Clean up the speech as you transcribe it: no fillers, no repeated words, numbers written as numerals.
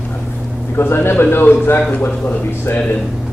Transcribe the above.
Because I never know exactly what's going to be said, and